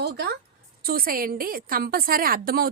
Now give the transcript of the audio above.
చూసేయండి, కంపల్సరీ అర్థమవుతుంది.